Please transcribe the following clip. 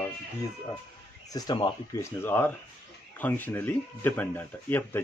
These system of equations are functionally dependent. If the